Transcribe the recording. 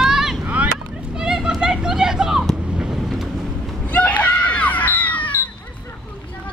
Do niego!